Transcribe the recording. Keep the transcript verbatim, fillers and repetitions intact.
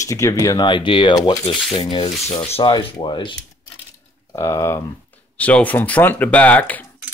Just to give you an idea what this thing is uh, size-wise. Um, so from front to back,